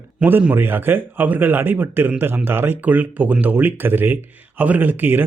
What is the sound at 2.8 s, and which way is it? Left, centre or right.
A man's voice, right.